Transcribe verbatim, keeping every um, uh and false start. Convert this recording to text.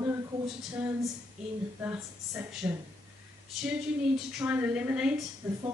And a quarter turns in that section. Should you need to try and eliminate the full